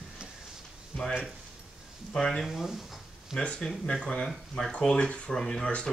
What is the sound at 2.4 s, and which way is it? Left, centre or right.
Speech, centre.